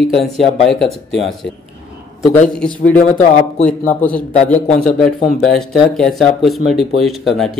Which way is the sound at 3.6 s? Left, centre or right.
Centre.